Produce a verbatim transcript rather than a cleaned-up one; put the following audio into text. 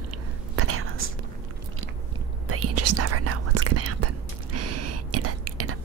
Bananas. But you just never know what's gonna happen in a in a.